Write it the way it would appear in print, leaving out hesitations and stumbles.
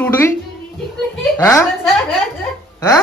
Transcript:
टूट गई हैं? हैं?